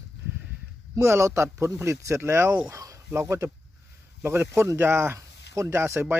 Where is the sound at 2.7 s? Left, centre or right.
Right.